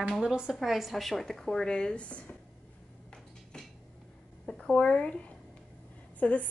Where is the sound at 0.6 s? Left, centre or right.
Centre; by 2.3 s left.